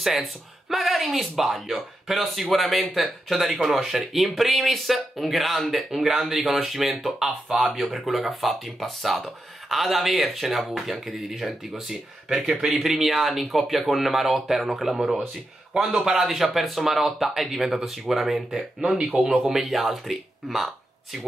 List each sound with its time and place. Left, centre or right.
0.0 s a man's voice: centre
18.8 s speech: centre